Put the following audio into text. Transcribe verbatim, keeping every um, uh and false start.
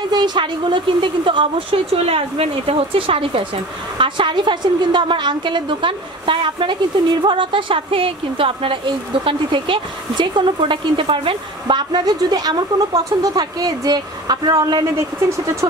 যে এই শাড়িগুলো কিনতে কিন্তু অবশ্যই চলে আসবেন, এটা হচ্ছে শাড়ি ফ্যাশন। আর শাড়ি ফ্যাশন কিন্তু আমার আঙ্কেলের দোকান, তাই আপনারা কিন্তু নির্ভরতার সাথে কিন্তু আপনারা এই দোকানটি থেকে যে কোনো প্রোডাক্ট কিনতে পারবেন। বা আপনাদের যদি এমন কোনো পছন্দ থাকে যে আপনারা অনলাইনে দেখেছেন সেটা ছবি।